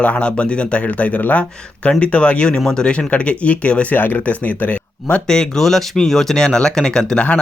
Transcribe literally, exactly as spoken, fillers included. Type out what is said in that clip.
ಹಣ ಬಂದಿದೆ ಅಂತ ಹೇಳ್ತಾ ಇದ್ದೀರಲ್ಲ, ಖಂಡಿತವಾಗಿಯೂ ನಿಮ್ಮೊಂದು ರೇಷನ್ ಕಾರ್ಡ್ಗೆ ಈ K Y C ಆಗಿರುತ್ತೆ ಸ್ನೇಹಿತರೆ. ಮತ್ತೆ ಗೃಹಲಕ್ಷ್ಮಿ ಯೋಜನೆಯ ನಾಲ್ಕನೇ ಕಂತಿನ ಹಣ.